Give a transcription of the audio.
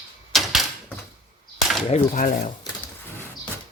เดี๋ยวให้ดูพระแล้ว